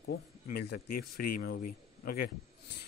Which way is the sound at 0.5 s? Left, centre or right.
Left.